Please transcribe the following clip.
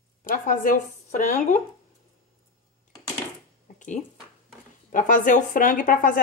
Pra fazer o frango. Aqui. Pra fazer o frango e pra fazer